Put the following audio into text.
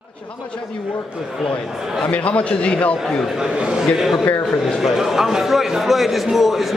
How much have you worked with Floyd? I mean, how much has he helped you get prepared for this fight? Floyd is more.